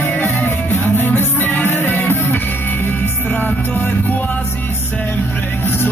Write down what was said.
Mestiere, chi è distratto è quasi sempre.